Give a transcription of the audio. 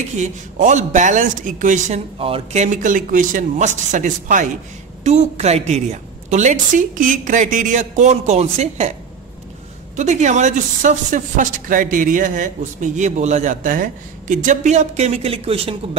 देखिए, all balanced equation और chemical equation must satisfy two criteria. तो let's see कि क्राइटेरिया कौन कौन से हैं। तो देखिए, हमारा जो सबसे फर्स्ट क्राइटेरिया है उसमें ये बोला जाता है कि जब भी आप केमिकल इक्वेशन को